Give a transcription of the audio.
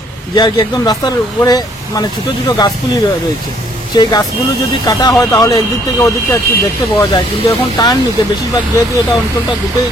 যে আর কি একদম রাস্তার উপরে মানে ছোটো ছোটো গাছগুলি রয়েছে, সেই গাছগুলো যদি কাটা হয় তাহলে একদিক থেকে ওদিকটা একটু দেখতে পাওয়া যায়। কিন্তু এখন টার্ন নিতে বেশিরভাগ, যেহেতু এটা অঞ্চলটা ঘুরতে।